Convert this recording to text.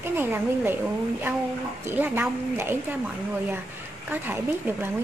Cái này là nguyên liệu đâu chỉ là đông để cho mọi người có thể biết được là nguyên.